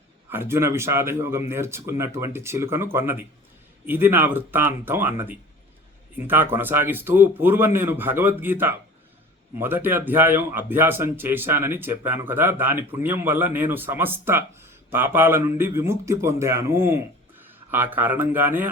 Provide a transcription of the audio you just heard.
అర్జున విషాదయోగం నేర్చుకున్నటువంటి చిలుకను కొన్నది. ఇది నా వృత్తాంతం అన్నది. ఇంకా కొనసాగిస్తూ, పూర్వం నేను భగవద్గీత మొదటి అధ్యాయం అభ్యాసం చేశానని చెప్పాను కదా, దాని పుణ్యం వల్ల నేను సమస్త పాపాల నుండి విముక్తి పొందాను. ఆ కారణంగానే